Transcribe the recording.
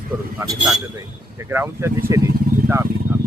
करून आम्ही चाललेलो आहे त्या ग्राउंडच्या दिशेने. तिथं आम्ही.